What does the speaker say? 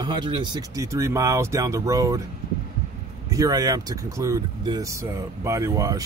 163 miles down the road, here I am to conclude this body wash.